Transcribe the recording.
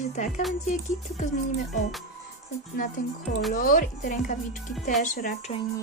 Że taka będzie git, tylko zmienimy o na ten kolor i te rękawiczki też raczej nie.